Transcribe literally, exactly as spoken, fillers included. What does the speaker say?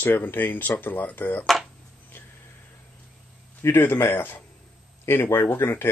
seventeen, something like that. You do the math. Anyway, we're gonna test.